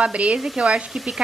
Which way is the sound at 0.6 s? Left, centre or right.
Right.